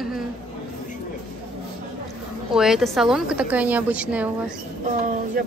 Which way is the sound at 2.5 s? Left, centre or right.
Centre.